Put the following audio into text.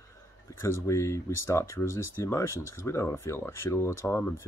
Because we start to resist the emotions, because we don't want to feel like shit all the time and feel